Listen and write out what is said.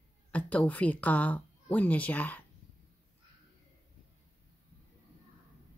التوفيق والنجاح.